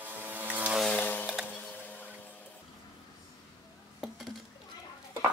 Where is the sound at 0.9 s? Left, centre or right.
Left.